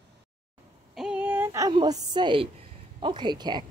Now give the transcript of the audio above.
And I must say, okay, cactus.